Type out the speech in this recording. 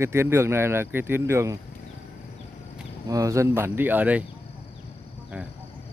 Cái tuyến đường này là cái tuyến đường dân bản địa ở đây.